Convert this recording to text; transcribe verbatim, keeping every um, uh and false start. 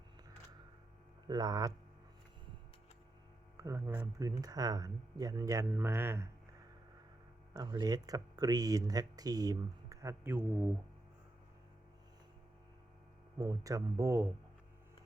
ลาด พลังงานพื้นฐาน ยันยันมา เอา Red กับ Green tag team การ์ดยู โมจัมโบ